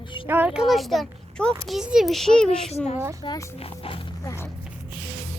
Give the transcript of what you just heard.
Arkadaşlar, çok gizli bir şeymiş bunlar. Ver şunu. Ver.